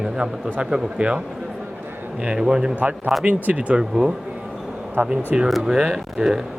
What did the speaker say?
있는데 한번 또 살펴볼게요. 예, 이거는 지금 다빈치 리졸브의 이제